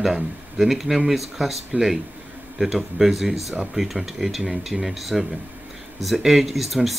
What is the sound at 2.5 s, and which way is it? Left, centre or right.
Speech, centre.